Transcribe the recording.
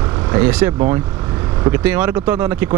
Esse é bom, hein? Porque tem hora que eu tô andando aqui com